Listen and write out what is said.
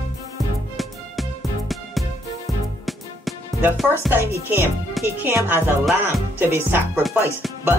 The first time he came, he came as a lamb to be sacrificed. But